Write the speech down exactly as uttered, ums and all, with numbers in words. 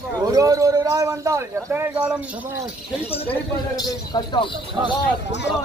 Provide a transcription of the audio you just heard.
ஒருவர் ஒருவராய் வந்தால் எத்தனை காலம் ஜெயிப்பதற்கு கஷ்டம்.